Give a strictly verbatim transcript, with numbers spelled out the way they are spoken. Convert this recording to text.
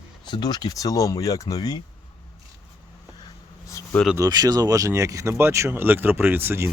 Сидушки в цілому як нові. Спереду взагалі зауважень ніяких не бачу. Електропривід сидінь.